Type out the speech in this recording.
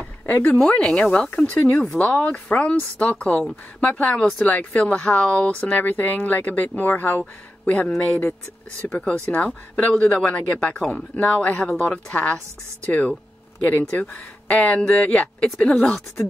Good morning and welcome to a new vlog from Stockholm. My plan was to like film the house and everything, like a bit more how we have made it super cozy now, but I will do that when I get back home. Now I have a lot of tasks to get into, and yeah, it's been a lot to